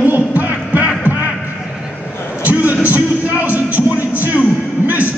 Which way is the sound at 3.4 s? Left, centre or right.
Right.